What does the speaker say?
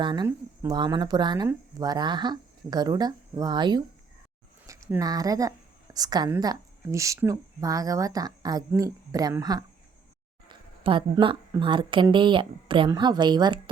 Vamana Puranam, Varaha, Garuda, Vayu, Narada, Skanda, Vishnu, Bhagavata, Agni, Brahma, Padma, Markandeya, Brahma Vaivarta.